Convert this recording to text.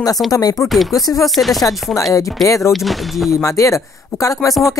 Fundação também. Por quê? Porque se você deixar de pedra ou de madeira, o cara começa a